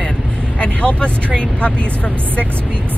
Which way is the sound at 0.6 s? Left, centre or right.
Left.